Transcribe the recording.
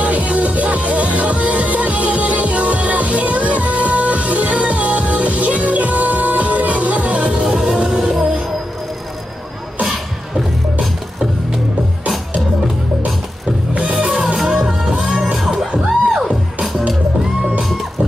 Hypnotized, 홀린 듯 하게 되는 you and I in love, in love, can't get enough.